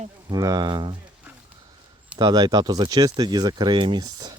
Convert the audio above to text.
Да. Та дай тато зачистить і закриє місце.